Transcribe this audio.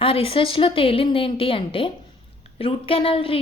ఆ రీసెర్చ్లో తేలింది ఏంటి అంటే రూట్ కెనాల్.